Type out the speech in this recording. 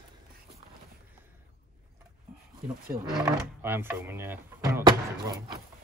You're not filming? I am filming, yeah. I'm not doing anything wrong.